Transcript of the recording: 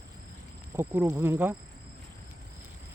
거꾸로 보는가?